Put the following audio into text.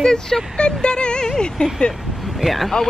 Yeah. Oh.